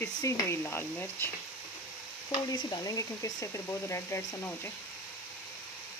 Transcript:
पिसी हुई लाल मिर्च थोड़ी सी डालेंगे क्योंकि इससे फिर बहुत रेड रेड सा ना हो जाए।